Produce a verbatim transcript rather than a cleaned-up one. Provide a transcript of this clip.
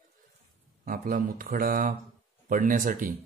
आपला मुतखडा पडण्यासाठी.